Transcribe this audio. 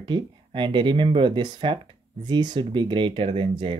And remember this fact, z should be greater than 0.